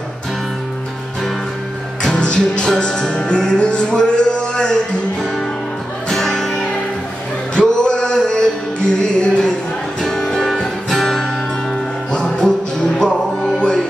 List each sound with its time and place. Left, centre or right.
2.1 s music: centre
6.0 s music: centre
10.0 s music: centre